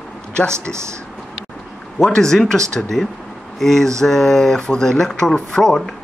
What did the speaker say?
justice. What he's interested in is for the electoral fraud.